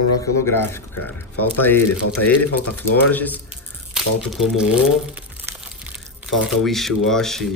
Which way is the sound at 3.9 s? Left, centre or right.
Centre.